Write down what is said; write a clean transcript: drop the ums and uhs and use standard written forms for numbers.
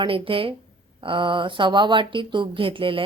आणि इथे 1.25 वाटी तूप घेतलेलं आहे.